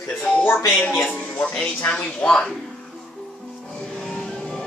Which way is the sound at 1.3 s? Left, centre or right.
Left.